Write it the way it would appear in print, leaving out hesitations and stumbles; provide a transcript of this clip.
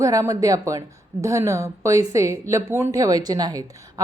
घरामध्ये आपण धन पैसे लपवून ठेवायचे नाहीत.